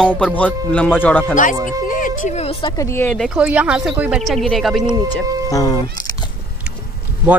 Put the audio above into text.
ऊपर बहुत लंबा चौड़ा फैला हुआ है। कितनी अच्छी व्यवस्था करी है, देखो यहाँ से कोई बच्चा गिरेगा भी नहीं नीचे। हाँ। बहुत।